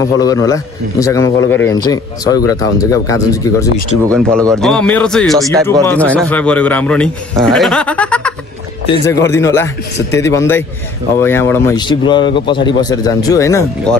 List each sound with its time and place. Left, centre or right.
0.0 s a man's voice: centre
5.5 s speech: centre
5.9 s a man's voice: centre